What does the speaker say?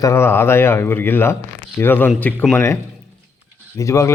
ಥರದ ಆದಾಯ ಇವ್ರಿಗಿಲ್ಲ. ಇರೋದೊಂದು ಚಿಕ್ಕ ಮನೆ. ನಿಜವಾಗ್ಲೂ.